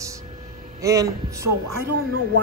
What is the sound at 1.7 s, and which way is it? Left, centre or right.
Speech, right.